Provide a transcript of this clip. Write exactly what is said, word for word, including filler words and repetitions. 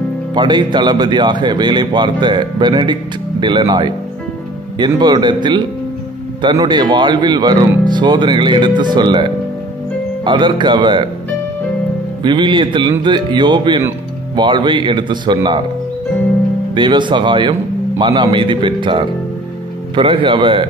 படை தளபதியாக வேலை பார்த்த பெனடிக்ட் டிலனாய் என்பவரிடத்தில் தன்னுடைய வாழ்வில் வரும் சோதனைகளை எடுத்து சொல்ல, அதற்கு அவர் விவிலியத்திலிருந்து யோபின் வாழ்வை எடுத்து சொன்னார். தேவசகாயம் மன அமைதி பெற்றார். பிறகு அவர்